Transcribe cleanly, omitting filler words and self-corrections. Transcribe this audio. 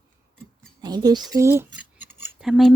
ไหนดูซิ ทำไม